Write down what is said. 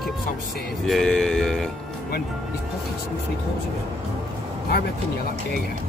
It sounds safe. Yeah. When his pocket's in three quarters of it. I reckon, yeah, that guy, yeah.